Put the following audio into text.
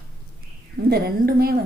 இந்த ரெண்டுமே.